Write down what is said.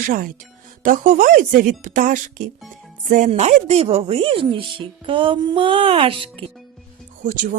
Та ховаються від пташки. Це найдивовижніші комашки. Хочу вам.